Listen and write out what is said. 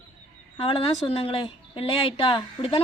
அவ்வளோதான் சொந்தங்களே, வெள்ளையாயிட்டா. இப்படி தான்.